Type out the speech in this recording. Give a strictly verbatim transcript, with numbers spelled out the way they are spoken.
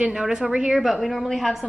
Didn't notice over here, but we normally have some